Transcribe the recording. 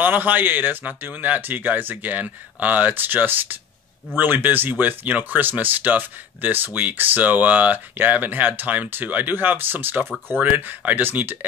On a hiatus, not doing that to you guys again. It's just really busy with, you know, Christmas stuff this week. So, yeah, I haven't had time to. I do have some stuff recorded. I just need to